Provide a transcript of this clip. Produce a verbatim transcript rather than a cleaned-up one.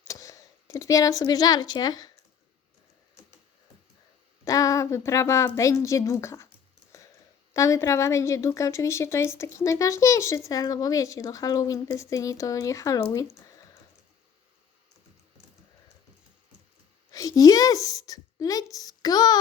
Zbieram sobie żarcie. Ta wyprawa będzie długa. Ta wyprawa będzie długa. Oczywiście to jest taki najważniejszy cel, no bo wiecie, no Halloween bez dyni to nie Halloween. Jest! Let's go!